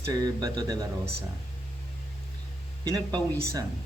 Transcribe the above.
Mr. Bato de la Rosa. Pinagpawisan.